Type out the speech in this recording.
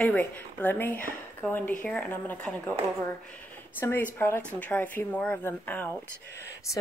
Anyway, let me go into here and I'm going to kind of go over some of these products and try a few more of them out.